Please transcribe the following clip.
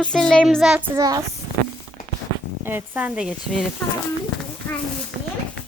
Mısırlarımızı atacağız. Evet, sen de geç Elif. Tamam anneciğim.